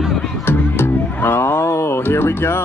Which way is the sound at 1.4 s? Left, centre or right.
Left.